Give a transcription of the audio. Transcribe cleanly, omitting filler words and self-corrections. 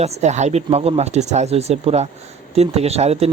এই হাইব্রিড মাগুর মাছটির সাইজ হয়েছে পুরা 3 থেকে 3.5।